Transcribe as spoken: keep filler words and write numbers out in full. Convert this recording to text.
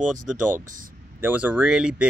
Towards the dogs. There was a really big